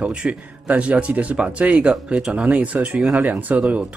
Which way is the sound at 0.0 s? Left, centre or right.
Centre.